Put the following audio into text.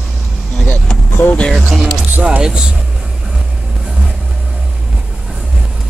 And I got cold air coming out the sides.